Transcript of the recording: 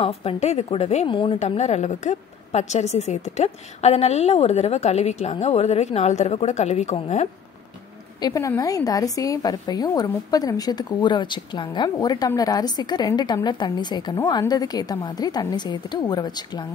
Of பண்ணிட்டு இது கூடவே 3 டம்ளர் அளவுக்கு பச்சரிசி சேர்த்துட்டு அதை நல்லா ஒரு தடவை கழுவிக்கலாங்க. ஒரு தடவைக்கு 4 தடவை கூட கழுவிக்கோங்க. இப்போ நம்ம இந்த அரிசியையும் பருப்பையும் ஒரு 30 நிமிஷத்துக்கு ஊற வச்சுக்கலாங்க. ஒரு டம்ளர் அரிசிக்கு 2 டம்ளர் தண்ணி சேர்க்கணும். அந்த இதுக்கு ஏற்ற மாதிரி தண்ணி சேர்த்துட்டு ஊற வச்சுக்கலாங்க.